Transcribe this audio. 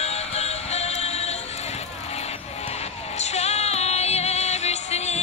Try everything.